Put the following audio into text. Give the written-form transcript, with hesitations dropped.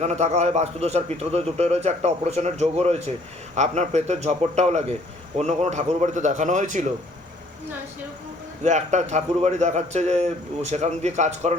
থাকা হয় বাস্তুদোষ আর পিতৃদোষ দুটোই রয়েছে, একটা অপারেশনের যোগও রয়েছে। আপনার পেটের ঝপটটাও লাগে। অন্য কোনো ঠাকুর বাড়িতে দেখানো হয়েছিল? না, সেরকম কোনো। যে একটা ঠাকুর বাড়ি দেখাচ্ছে যে সেখান দিয়ে কাজ করানো।